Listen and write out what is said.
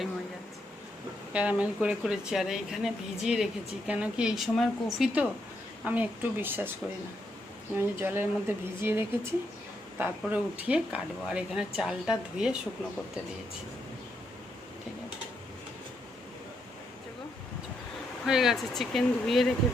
হয়ে যাচ্ছে। ক্যারামেল করে করেছি, আর এইখানে ভিজিয়ে রেখেছি, কেন কি এই সময় কফি তো আমি একটু বিশ্বাস করি না। আমি জলের মধ্যে ভিজিয়ে রেখেছি, তারপরে উঠিয়ে কাটবো। আর এখানে চালটা ধুয়ে শুকনো করতে দিয়েছি, ঠিক আছে। হয়ে গেছে, চিকেন ধুয়ে রেখে।